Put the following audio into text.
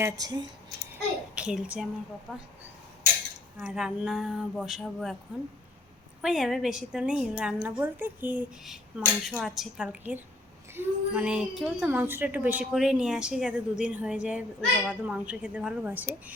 আছে, খেলছে আমার পাপা। আর রান্না বসাবো এখন, হয়ে যাবে, বেশি তো নেই। রান্না বলতে কি, মাংস আছে কালকের, মানে কেউ তো মাংসটা একটু বেশি করে নিয়ে আসে যাতে দুদিন হয়ে যায়। ওর বাবা তো মাংস খেতে ভালোবাসে।